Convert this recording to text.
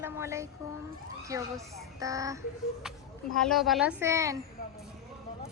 আসসালামু আলাইকুম, কি অবস্থা? ভালো ভালো আছেন?